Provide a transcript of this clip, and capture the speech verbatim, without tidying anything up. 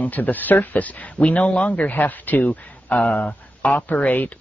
To the surface. We no longer have to uh, operate.